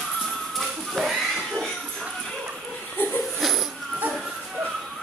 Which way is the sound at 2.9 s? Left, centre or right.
Left.